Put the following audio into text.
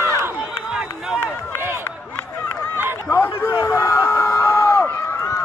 Go Guru!